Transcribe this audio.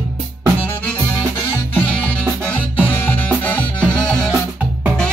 (no speech)